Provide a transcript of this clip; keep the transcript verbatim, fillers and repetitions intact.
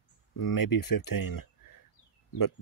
Maybe fifteen. But